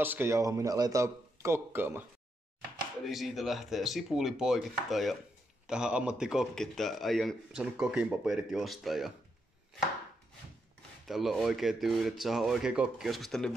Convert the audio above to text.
Paskajauhaminen aletaan kokkaamaan. Eli siitä lähtee sipuli poikittain ja tähän ammattikokki, että äijä on saanut kokin paperit jostain ja tällä on oikea tyyli, että saadaan oikea kokki joskus tänne.